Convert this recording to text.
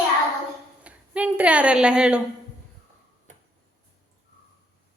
ನೆಂಟ್ರು ಯಾರೆಲ್ಲ ಹೇಳು.